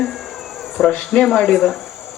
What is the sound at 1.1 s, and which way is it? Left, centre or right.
Speech, centre.